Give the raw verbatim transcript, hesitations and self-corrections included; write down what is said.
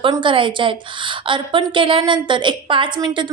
अर्पण करायचे आहेत. अर्पण केल्यानंतर एक पाच मिनटं.